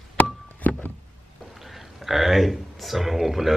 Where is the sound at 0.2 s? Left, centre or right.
Left.